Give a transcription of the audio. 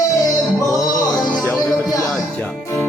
မော ရောင်လေးမပြကြ။